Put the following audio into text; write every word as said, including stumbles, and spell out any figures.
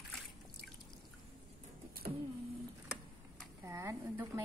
Ini. Dan untuk